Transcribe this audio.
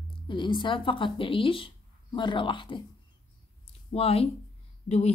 الإنسان فقط بعيش مرة واحدة. Why do we